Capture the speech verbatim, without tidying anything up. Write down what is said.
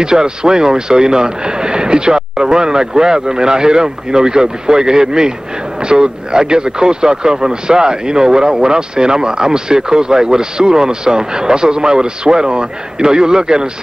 He tried to swing on me, so, you know, he tried to run, and I grabbed him, and I hit him, you know, because before he could hit me. So I guess the coach started coming from the side. You know, what, I, what I'm seeing, I'm I'm gonna see a coach like with a suit on or something. If I saw somebody with a sweat on, you know, you look at him and